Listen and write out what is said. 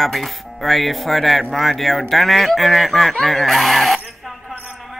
I'll be ready for that radio.